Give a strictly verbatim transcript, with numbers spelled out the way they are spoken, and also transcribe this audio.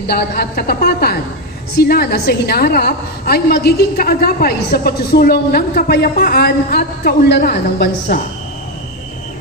At katapatan. Sila na sa hinaharap ay magiging kaagapay sa pagsusulong ng kapayapaan at kaunlaran ng bansa.